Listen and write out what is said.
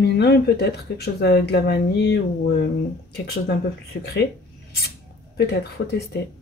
Peut-être quelque chose avec de la vanille ou quelque chose d'un peu plus sucré. Peut-être, faut tester.